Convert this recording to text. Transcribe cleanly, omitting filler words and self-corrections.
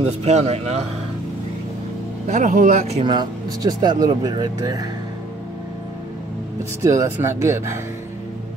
This pan right now. Not a whole lot came out. It's just that little bit right there. But still, that's not good.